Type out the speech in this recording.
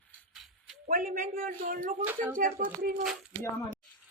ઓલી માંડવી ઓલું લુગડું છે ને ઝેર કોથળીનું.